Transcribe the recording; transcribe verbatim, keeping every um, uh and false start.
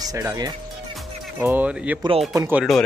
Side आ गए हैं और ये पूरा ओपन कॉरिडोर है।